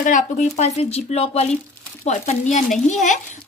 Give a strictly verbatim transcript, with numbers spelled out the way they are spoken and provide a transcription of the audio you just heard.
अगर आप लोगों के पास जिप लॉक वाली पन्नियाँ नहीं है।